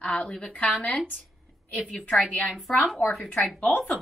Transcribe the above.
Leave a comment if you've tried the I'm From or if you've tried both of